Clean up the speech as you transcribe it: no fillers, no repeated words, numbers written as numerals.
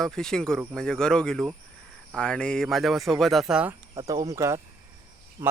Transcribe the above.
Fishing करूक म्हणजे गरव गेलो आणि माझ्यासोबत असा आता ओमकार.